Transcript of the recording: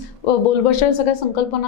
बोलभाषा सगळ्या संकल्पना.